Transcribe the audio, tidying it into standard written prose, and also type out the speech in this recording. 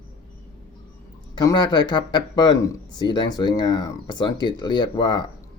คำแรกเลยครับแอปเปิลสีแดงสวยงาม ภาษาอังกฤษเรียกว่า